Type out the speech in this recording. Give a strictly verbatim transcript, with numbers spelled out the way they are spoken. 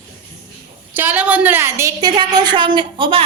চলো বন্ধুরা, দেখতে থাকো সঙ্গে। ওবা।